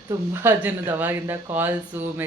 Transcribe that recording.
ತುಂಬ ಜನದ ಅವಾಗಿಂದ ಕಾಲ್ಸು.